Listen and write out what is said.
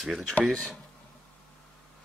Подсветочка есть.